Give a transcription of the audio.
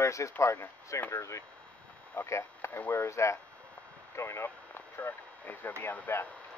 Where's his partner? Same jersey. Okay. And where is that? Going up track. And he's going to be on the back.